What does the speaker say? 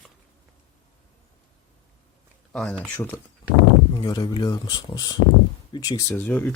Aynen, şurada görebiliyor musunuz? 3x yazıyor. 3.